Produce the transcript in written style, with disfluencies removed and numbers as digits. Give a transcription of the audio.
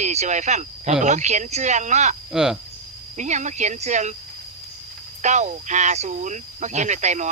สิไว้ฟัง ครับผม มาเขียนเสื่องเนาะ เออ มีหยังมาเขียนเสื่อง 950 มาเขียนไว้ใต้หม